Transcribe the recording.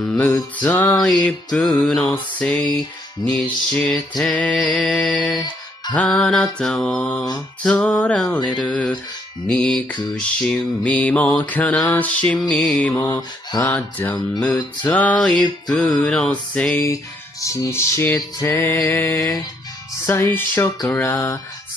ムとイブのせいにしてあなたを取られる。憎しみも悲しみもアダムとイブのせいにして最初から。